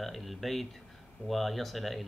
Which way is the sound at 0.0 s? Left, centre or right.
Centre.